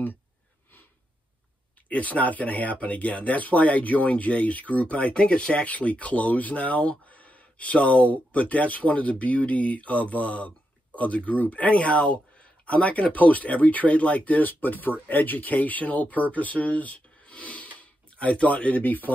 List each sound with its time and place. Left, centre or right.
1.9 s speech: left